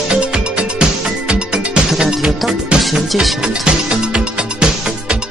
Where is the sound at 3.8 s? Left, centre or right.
Centre.